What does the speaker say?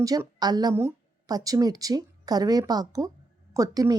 కొంచెం అల్లము, పచ్చిమిర్చి, కరివేపాకు, కొత్తిమీర.